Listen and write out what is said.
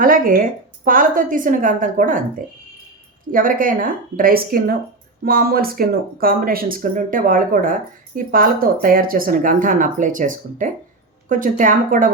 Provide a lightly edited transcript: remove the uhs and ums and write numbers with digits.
అలాగే పాలతో తీసిన గంధం కూడా అంతే. ఎవరికైనా డ్రై స్కిన్, మామూలు skin, combination skin ఉంటే వాళ్ళు కూడా ఈ పాలతో తయారు చేసిన గంధాన్ని అప్లై చేసుకుంటే కొంచెం తేమ కూడా.